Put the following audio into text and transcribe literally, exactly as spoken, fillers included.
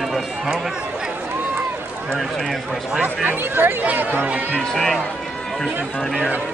West Potomac, Terry Sands, West Springfield, Kerwin P C, Christian Bernier,